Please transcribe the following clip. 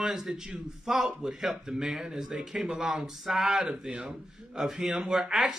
Ones that you thought would help the man as they came alongside of him, were actually.